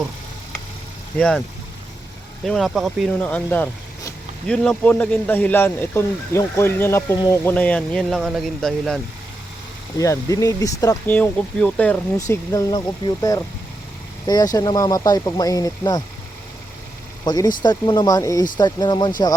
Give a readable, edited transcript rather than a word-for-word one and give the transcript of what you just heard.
Yan. Yan, napakapino ng andar. Yun lang po naging dahilan. Ito yung coil niya na pumuko na yan. Yan lang ang naging dahilan. Yan, dinidistract niya yung computer, yung signal ng computer. Kaya siya namamatay pag mainit na. Pag in-start mo naman, i-start na naman siya.